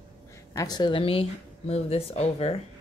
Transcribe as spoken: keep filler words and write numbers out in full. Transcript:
Actually, let me move this over.